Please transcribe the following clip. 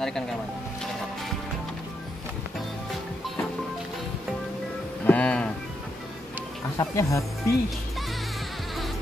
Tarikan kameranya. Nah, asapnya habis.